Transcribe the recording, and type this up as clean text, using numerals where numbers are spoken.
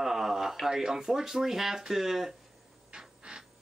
I unfortunately have to.